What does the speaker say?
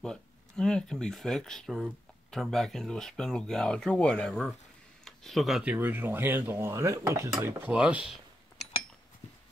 But it can be fixed or turned back into a spindle gouge or whatever. Still got the original handle on it, which is a plus.